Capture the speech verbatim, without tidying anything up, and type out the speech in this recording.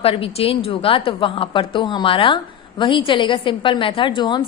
पर भी चेंज होगा तो वहां पर तो हमारा वही चलेगा सिंपल मेथड जो हम।